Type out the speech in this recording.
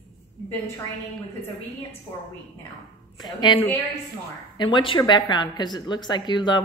Been training with his obedience for a week now. So he's very smart. And what's your background? Because it looks like you love